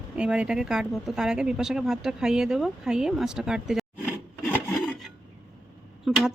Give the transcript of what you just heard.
এবার এটাকে কাটবো। তো তার আগে বিপাশাকে ভাতটা খাইয়ে দেবো, খাইয়ে মাছটা কাটতে যাব। ভাত।